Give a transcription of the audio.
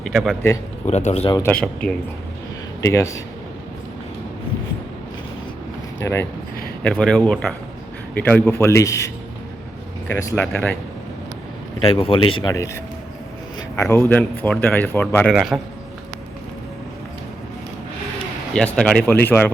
এটা বাদে পুরা দরজা উরজা সবটি অইব, ঠিক আছে। এরাই। এরপরে ও ওটা, এটা অইব পলিশ, ক্রেসলা, এরাই। এটা অইব পলিশ গাড়ির। আর হউ দেন ফট দেখাইছে, ফট বারে রাখা। ইয়াস্তা গাড়ি পলিশ হওয়ার।